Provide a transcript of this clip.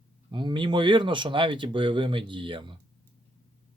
Ймовірно, що навіть і бойовими діями.